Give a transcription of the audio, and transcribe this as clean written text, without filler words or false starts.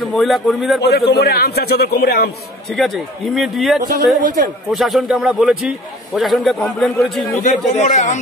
মহিলা কর্মীদের কোমরে আর্মস আছে, ওদের কোমরে আর্মস। ঠিক আছে, ইমিডিয়েট প্রশাসনকে আমরা বলেছি, প্রশাসনকে কমপ্লেন করেছি, ইমিডিয়েট।